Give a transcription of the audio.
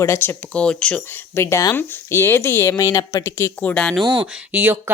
కూడా చెప్పుకోవచ్చు. బిడ్డ, ఏది ఏమైనప్పటికీ కూడాను ఈ యొక్క